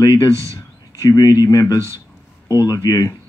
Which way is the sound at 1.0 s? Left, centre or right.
Left.